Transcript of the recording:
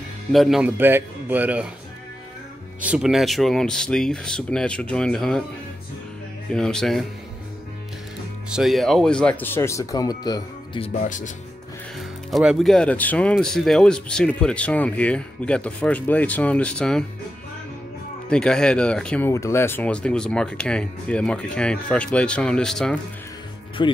Nothing on the back, but Supernatural on the sleeve. Supernatural join the hunt. You know what I'm saying? So yeah, I always like the shirts that come with these boxes. All right, we got a charm. Let's see, they always seem to put a charm here. We got the First Blade charm this time. I think I had, I can't remember what the last one was. I think it was a Mark of Cain. Yeah, Mark of Cain. First Blade charm this time. Pretty